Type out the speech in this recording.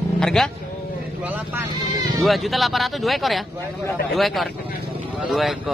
Harga? 28. 2.800.000 dua ekor ya? Dua ekor. Dua ekor.